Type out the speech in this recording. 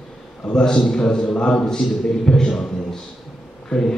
A blessing because it allowed me to see the bigger picture on things, creating